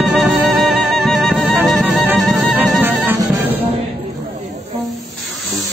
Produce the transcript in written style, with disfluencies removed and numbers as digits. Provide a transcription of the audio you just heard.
(no speech)